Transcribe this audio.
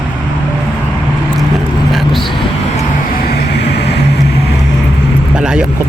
Yan, tapos palayo ang.